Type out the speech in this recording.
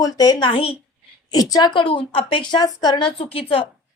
बोलते, नाही, हिच्याकडून अपेक्षाच करणं चुकीचं.